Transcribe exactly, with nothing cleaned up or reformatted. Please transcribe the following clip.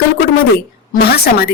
अक्कलकोटमध्ये महासमाधी.